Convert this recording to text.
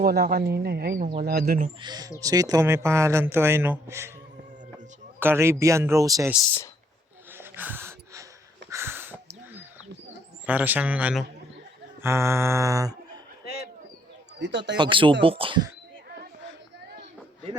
Wala kanina eh. Ay no, wala dun oh. So ito, may pangalan to ay no. Caribbean Roses. Para siyang ano, Dito tayo. Pagsubok.